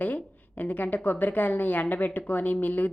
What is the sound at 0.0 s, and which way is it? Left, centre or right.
A woman's voice, left.